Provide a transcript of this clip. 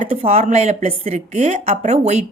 அடுத்து ஃபார்முலாவில் ப்ளஸ் இருக்குது. அப்புறம் ஒய்.